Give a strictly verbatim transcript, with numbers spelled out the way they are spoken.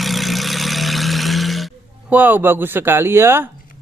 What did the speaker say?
Wow, bagus sekali ya.